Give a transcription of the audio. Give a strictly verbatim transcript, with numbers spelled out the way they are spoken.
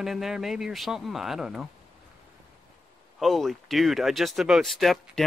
In there maybe or something? I don't know. Holy dude, I just about stepped down.